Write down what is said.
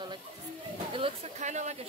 Like, it looks kind of like a